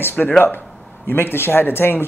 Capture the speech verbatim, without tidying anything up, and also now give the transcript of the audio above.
Split it up. You make the shahadatain, but